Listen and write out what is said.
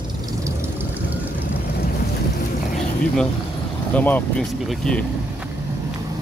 Видно, дома, в принципе, такие.